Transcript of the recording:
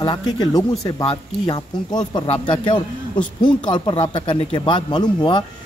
इलाके के लोगों से बात की, यहाँ फ़ोन कॉल्स पर राब्ता किया और उस फ़ोन कॉल पर राब्ता करने के बाद मालूम हुआ।